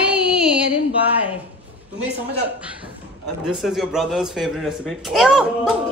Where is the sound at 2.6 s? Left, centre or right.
Centre.